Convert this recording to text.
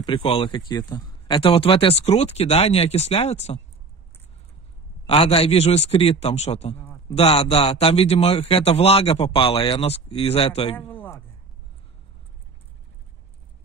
Приколы какие-то. Это вот в этой скрутке, да, они окисляются? А, да, я вижу, искрит там что-то. Да, там, видимо, какая-то влага попала, и оно из-за этого. Какая влага?